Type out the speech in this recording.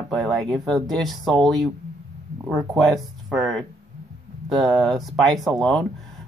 But like if a dish solely requests for the spice alone,